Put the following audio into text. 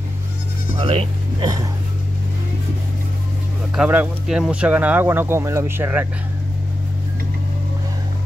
Vale. Las cabras tienen mucha ganas de agua, no comen la bicharraca.